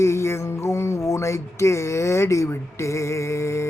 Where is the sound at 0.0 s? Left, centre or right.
Left.